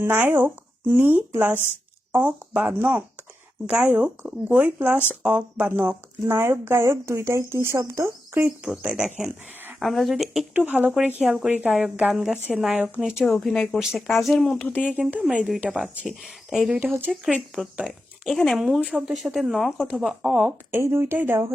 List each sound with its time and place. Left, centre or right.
0.0 s speech: right
8.3 s cricket: right
8.6 s speech: centre
10.5 s speech: centre
11.2 s speech: centre
11.4 s speech: centre
14.6 s speech: centre
14.8 s speech: centre
16.0 s speech: centre
17.8 s speech: centre
18.3 s speech: centre
20.7 s speech: right